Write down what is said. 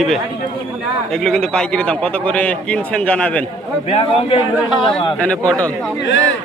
এগুলো কিন্তু পাইকারি দাম, কত করে কিনছেন জানাবেন। এখানে পটল।